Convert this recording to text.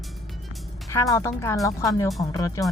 ถ้าเราต้องการล็อกความเร็วของรถยนต์